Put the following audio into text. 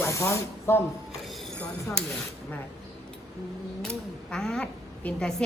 เอาช้อนส้อม ช้อนส้อมเลย มา ป๊าด เป็นตาแซ่บ